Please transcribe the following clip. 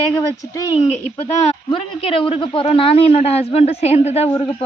வேக வச்சுட்டு இங்கே இப்போ தான் முருங்கைக்கீரை உருக போகிறோம். நானும் என்னோட ஹஸ்பண்டும் சேர்ந்து தான் உருக போகிறோம்.